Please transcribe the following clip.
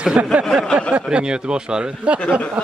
Springer Göteborgsvarvet.